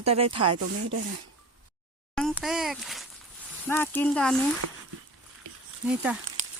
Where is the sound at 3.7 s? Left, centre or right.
Centre.